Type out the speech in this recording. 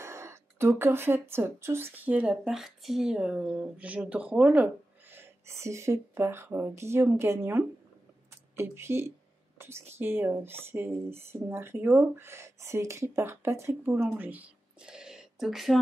Donc en fait, tout ce qui est la partie jeu de rôle, c'est fait par Guillaume Gagnon. Et puis tout ce qui est scénario, c'est écrit par Patrick Boulanger. Donc c'est